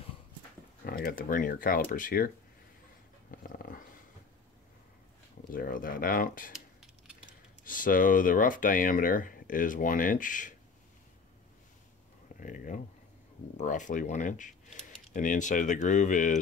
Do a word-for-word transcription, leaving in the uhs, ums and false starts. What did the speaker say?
I got the vernier calipers here. Uh, we'll zero that out. So the rough diameter is one inch. There you go, roughly one inch. And the inside of the groove is